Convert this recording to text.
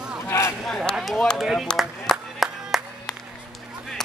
Good hack, boy, baby.